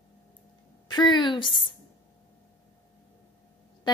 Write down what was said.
Proves.